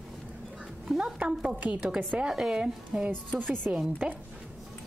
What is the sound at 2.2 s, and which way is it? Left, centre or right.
Speech, centre.